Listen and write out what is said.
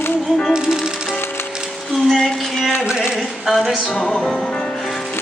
내 계획 안에서.